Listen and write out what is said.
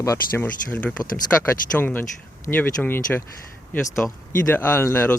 Zobaczcie, możecie choćby po tym skakać, ciągnąć, nie wyciągnięcie. Jest to idealne.